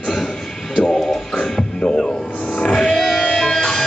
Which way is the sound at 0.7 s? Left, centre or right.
Centre.